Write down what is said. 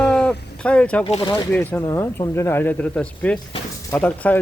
타일 작업을 하기 위해서는 좀 전에 알려드렸다시피 바닥 타일.